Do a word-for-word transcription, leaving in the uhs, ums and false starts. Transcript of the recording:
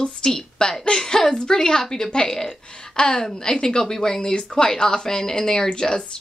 Steep, but I was pretty happy to pay it. Um, I think I'll be wearing these quite often, and they are just